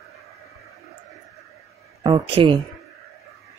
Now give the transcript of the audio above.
Okay.